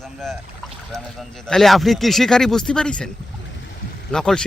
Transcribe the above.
আমরা গ্রামে গঞ্জে। তাহলে আপনি কি শিকারি বুঝতে পারিছেন? নকল।